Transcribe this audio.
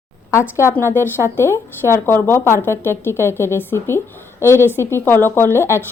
আজকে আপনাদের সাথে শেয়ার করব পারফেক্ট একটি কেকের রেসিপি। এই রেসিপি ফলো করলে এক